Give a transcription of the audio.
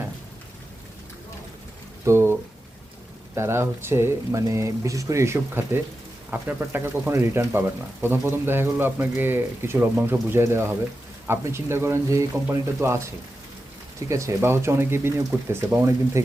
তো তারা হচ্ছে মানে বিশেষ করে এইসব খাতে আপনি আপনার টাকা কখনো রিটার্ন পাবেন না। প্রথম প্রথম দেখা গেলো আপনাকে কিছু লভ্যাংশ বুঝিয়ে দেওয়া হবে। আপনি চিন্তা করেন যে এই কোম্পানিটা তো আছে, ঠিক আছে, বা হচ্ছে অনেকে বিনিয়োগ করতেছে বা অনেকদিন থেকে।